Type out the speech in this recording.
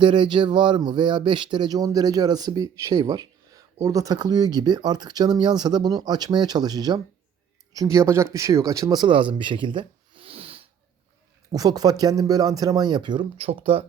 Derece var mı veya 5 derece 10 derece arası bir şey var. Orada takılıyor gibi. Artık canım yansa da bunu açmaya çalışacağım. Çünkü yapacak bir şey yok. Açılması lazım bir şekilde. Ufak ufak kendim böyle antrenman yapıyorum. Çok da